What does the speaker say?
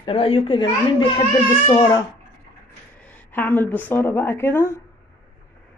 إيه رأيكم يا جماعة؟ مين بيحب البصاره؟ هعمل بصاره بقى كده.